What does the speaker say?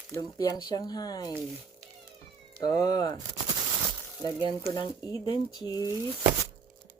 Lumpiang Shanghai. Ito. Lagyan ko ng Eden cheese.